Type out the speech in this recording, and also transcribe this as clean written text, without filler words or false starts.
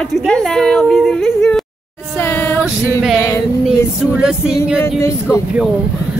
À tout à l'heure, bisous, bisous. Sœur jumelle née sous le signe du scorpion.